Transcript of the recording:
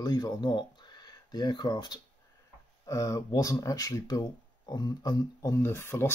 Believe it or not, the aircraft wasn't actually built on the philosophy.